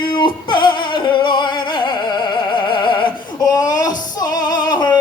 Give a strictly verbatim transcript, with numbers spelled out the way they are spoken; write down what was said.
Bello e ne, o sole.